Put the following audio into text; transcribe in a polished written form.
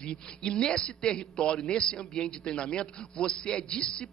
E nesse território, nesse ambiente de treinamento, você é disciplinado.